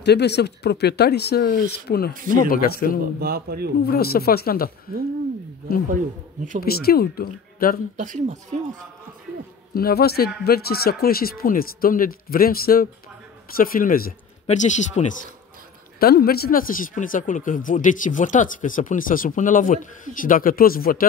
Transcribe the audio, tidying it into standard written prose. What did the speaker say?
Trebuie să proprietarii să spună. Nu mă băgați, că nu vreau să fac scandal. Nu apar eu. Nicio Păi știu, dar... Dar filmați, filmați. Dumneavoastră mergeți acolo și spuneți, domne, vrem să filmeze. Mergeți și spuneți. Dar nu, mergeți dumneavoastră și spuneți acolo că deci votați, că se pune, să supună la vot. Și dacă toți votează,